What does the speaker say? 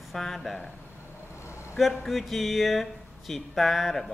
Father. គាត់គឺជាជីតារបស់។